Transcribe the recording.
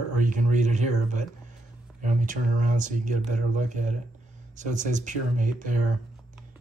Or you can read it here, but let me turn it around so you can get a better look at it. So it says PureMate there.